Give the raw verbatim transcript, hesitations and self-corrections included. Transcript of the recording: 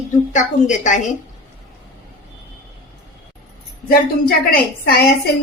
दूध टाकून घेत आहे. जर तुमच्याकडे साय असेल.